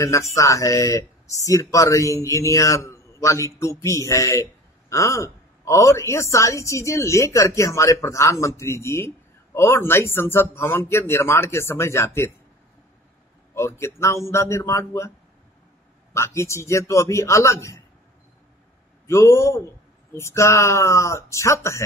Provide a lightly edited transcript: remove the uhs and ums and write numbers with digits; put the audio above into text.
नक्शा है, सिर पर इंजीनियर वाली टोपी है, हाँ, और ये सारी चीजें लेकर के हमारे प्रधानमंत्री जी और नई संसद भवन के निर्माण के समय जाते थे। और कितना उम्दा निर्माण हुआ। बाकी चीजें तो अभी अलग हैं। जो उसका छत है।